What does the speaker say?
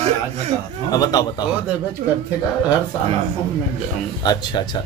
आज बताओ। हाँ, बताओ, बताओ। वो देबेच करथे का, हर साल आता हूँ मैं। अच्छा, अच्छा।